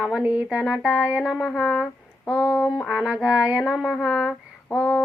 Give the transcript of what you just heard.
నవనీతనటాయ నమః. ఓం అనఘాయ నమః. ఓం.